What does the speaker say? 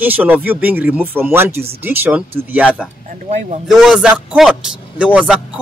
Of you being removed from one jurisdiction to the other. And why Wanguru? There was a court. There was a